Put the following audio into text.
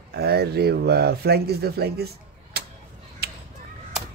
अरे वाह, flying kiss दो, फ्लाइंग किस।